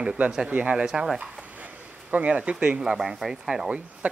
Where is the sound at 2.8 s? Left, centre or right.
Centre.